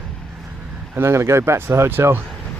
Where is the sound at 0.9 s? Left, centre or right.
Right.